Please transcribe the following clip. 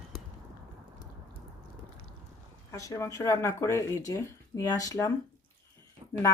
হাঁসের মাংস রান্না করে এই যে নিয়ে আসলাম।